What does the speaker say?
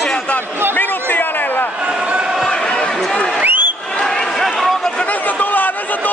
Sieltä. Minuutti jäljellä. Nyt Runnossa, nyt se tulee, nyt se tulee!